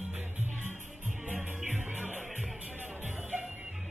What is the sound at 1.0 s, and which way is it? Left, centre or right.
Music, right.